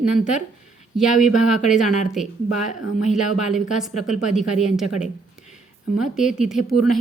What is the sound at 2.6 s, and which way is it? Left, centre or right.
Speech, left.